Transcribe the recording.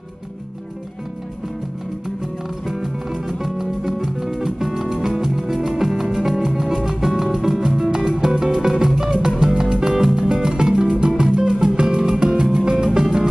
(no speech)